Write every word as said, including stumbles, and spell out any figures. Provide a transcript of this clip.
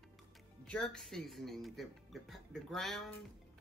Jerk seasoning, the, the, the ground.